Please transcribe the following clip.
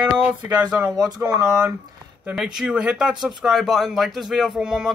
If you guys don't know what's going on, then make sure you hit that subscribe button, like this video for one more.